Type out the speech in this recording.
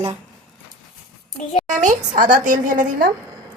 আমি সাদা তেল ঢেলে দিলাম।